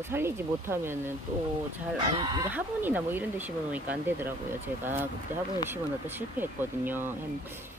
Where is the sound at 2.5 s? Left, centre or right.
Centre.